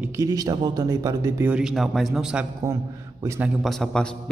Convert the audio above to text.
E queria estar voltando aí para o DPI original, mas não sabe como, vou ensinar aqui um passo a passo.